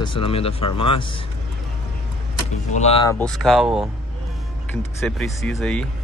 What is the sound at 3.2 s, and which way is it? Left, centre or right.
Speech, centre.